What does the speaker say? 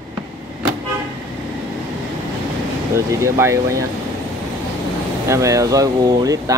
Rồi gì đĩa bay các bác nhá. Em này roi gù lít 8.